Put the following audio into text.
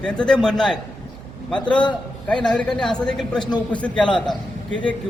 त्यांचं ते म्हणणं आहे. मात्र काही नागरिकांनी असा देखील प्रश्न उपस्थित केला होता की जे